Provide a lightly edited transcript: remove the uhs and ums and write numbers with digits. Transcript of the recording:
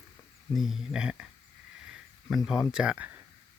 นี่นะฮะ มันพร้อมจะ